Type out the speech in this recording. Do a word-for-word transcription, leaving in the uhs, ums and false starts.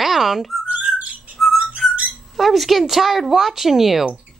Around. I was getting tired watching you.